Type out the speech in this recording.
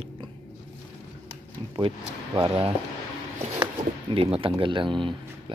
Yung puwit para hindi matanggal ang